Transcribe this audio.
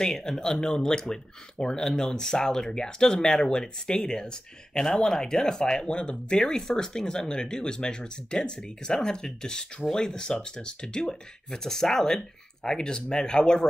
Say an unknown liquid or an unknown solid or gas. Doesn't matter what its state is, and I want to identify it. One of the very first things I'm going to do is measure its density, because I don't have to destroy the substance to do it. If it's a solid, I can just measure however.